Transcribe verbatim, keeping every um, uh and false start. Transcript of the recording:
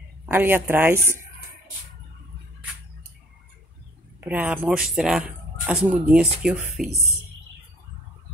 Ali atrás, pra mostrar as mudinhas que eu fiz.